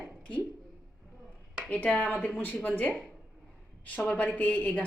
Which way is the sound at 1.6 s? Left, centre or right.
Left.